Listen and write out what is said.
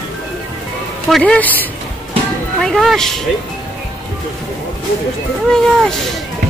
For this? Oh my gosh. Oh my gosh.